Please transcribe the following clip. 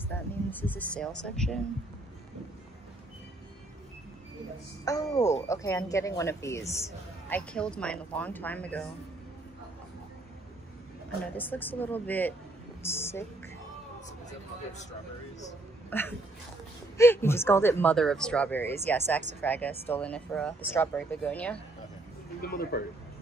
Does that mean this is a sale section? Oh, okay, I'm getting one of these. I killed mine a long time ago. I know this looks a little bit sick. Is that mother of strawberries? He just called it mother of strawberries. Yeah, Saxifraga stolonifera, the strawberry begonia. Okay. The mother part.